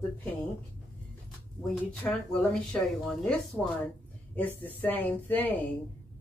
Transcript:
The pink. When you turn, well, let me show you on this one, it's the same thing.